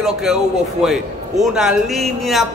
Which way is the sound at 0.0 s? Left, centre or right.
Centre.